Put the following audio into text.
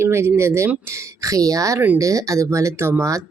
വരുന്നത് ഖിയാറുണ്ട്, അതുപോലെ.